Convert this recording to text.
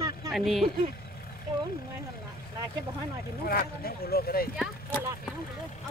อันนี้ โอ้ย เมื่อยหั่นล่ะ ลาเก็บบ่ห้อยหน่อยที่นู้น ลากทั้งผู้โลกก็ได้ เอาลากทั้งผู้โลก เอา